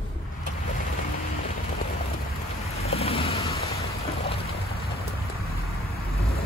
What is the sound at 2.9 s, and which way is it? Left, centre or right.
Vehicle, left.